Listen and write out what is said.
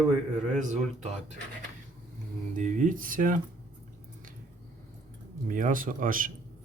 Результат. Дивіться, м'ясо аж.